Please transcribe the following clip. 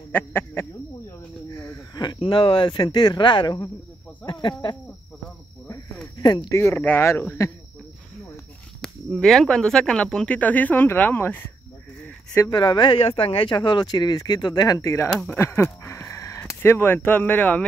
Yo no voy a venir ni una vez aquí. No, sentí raro. Pasando por ahí, pero sí. Sentí raro. Bien, cuando sacan la puntita así son ramas. Sí, pero a veces ya están hechas, solo los chiribisquitos dejan tirados. Sí, pues entonces miren a mí.